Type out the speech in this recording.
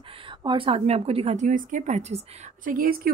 और साथ में आपको दिखाती हूँ इसके पैचेस। अच्छा, ये इसके।